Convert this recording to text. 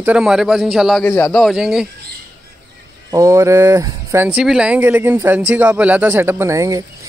तो हमारे पास इंशाल्लाह आगे ज़्यादा हो जाएंगे और फैंसी भी लाएंगे, लेकिन फैंसी का आप अलहदा सेटअप बनाएंगे।